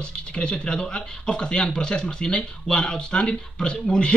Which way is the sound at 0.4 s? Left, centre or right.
Left.